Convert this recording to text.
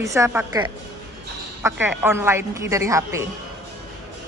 Bisa pakai online key dari HP.